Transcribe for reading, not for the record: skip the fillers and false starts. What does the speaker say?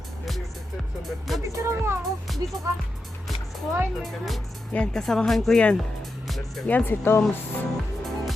Napicture mo ako. Dito ka. Kuhain mo yun. Yan, kasamahan ko yan. Yan si Toms.